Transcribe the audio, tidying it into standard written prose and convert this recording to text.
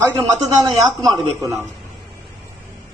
ಹಾಗೆ ಮತದಾನ ಯಾಕೆ ಮಾಡಬೇಕು ನಾವು?